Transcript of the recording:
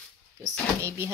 Because I maybe